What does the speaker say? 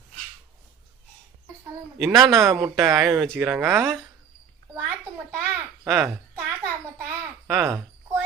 என்னென்ன முட்டை ஆயம் வச்சுக்கிறாங்க? வாத்து முட்டை, காக்கா முட்டை. ஆ.